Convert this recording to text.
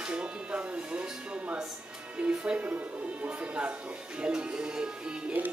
Que não pintava o rosto, mas ele foi para o orfanato e ele.